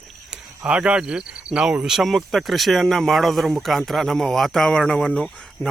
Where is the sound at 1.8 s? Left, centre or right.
Centre.